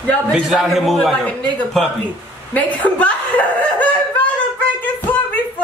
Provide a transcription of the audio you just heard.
Y'all bitches out here move like a nigga puppy. Make him buy the freaking for me.